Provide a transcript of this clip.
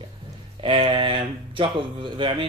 È un gioco veramente.